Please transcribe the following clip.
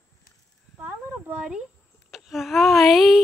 Bye, little buddy. Hi.